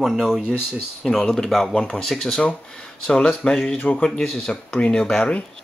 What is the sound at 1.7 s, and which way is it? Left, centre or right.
Speech, centre.